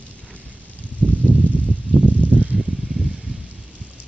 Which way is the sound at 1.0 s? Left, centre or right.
Left.